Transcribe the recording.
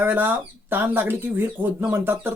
त्यावेळेला ताण लागली की विहीर खोदणं म्हणतात. तर.